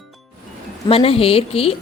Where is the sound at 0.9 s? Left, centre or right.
Left.